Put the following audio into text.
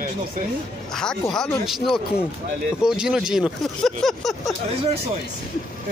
Haku Haru Dino-kun. Ou Dino Dino. Três versões.